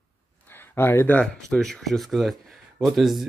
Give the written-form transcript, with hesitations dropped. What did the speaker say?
А, и да, что еще хочу сказать. Вот